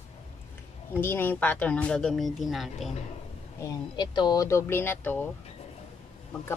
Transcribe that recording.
Hindi na yung pattern ang gagamitin natin. Ayan. Ito, doble na to.